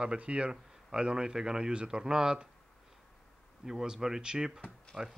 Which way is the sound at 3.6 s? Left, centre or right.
Centre.